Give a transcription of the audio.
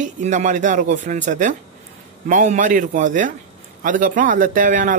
இந்த மாதிரி தான் இருக்கும் ஃப்ரெண்ட்ஸ். அது மாவு மாதிரி இருக்கும் அது. அதுக்கப்புறம் அதில் தேவையான